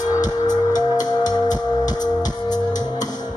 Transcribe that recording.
(no speech)